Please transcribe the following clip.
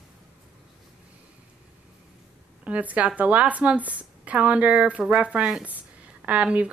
And it's got the last month's calendar for reference. You've